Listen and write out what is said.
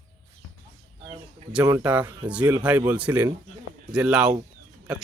যেমনটা জুয়েল ভাই বলছিলেন যে লাউ।